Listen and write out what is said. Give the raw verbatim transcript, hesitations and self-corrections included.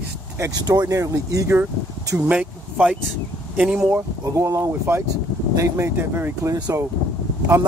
Extraordinarily eager to make fights anymore or go along with fights. They've made that very clear. So I'm not.